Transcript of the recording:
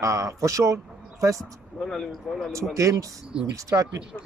For sure, first two games we will struggle.